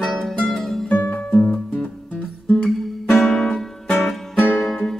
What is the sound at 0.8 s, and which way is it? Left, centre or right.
Music, left.